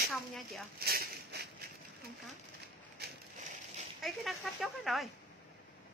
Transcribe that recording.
Không nha chị ạ. Không có. Ê, cái đó khách chốt hết rồi.